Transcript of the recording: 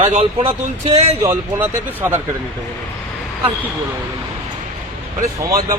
জল্পনা তুলছে, জল্পনাতে একটু সাঁতার কেটে নিতে বলুন, আর কি বলবো বলুন? মানে সমাজ।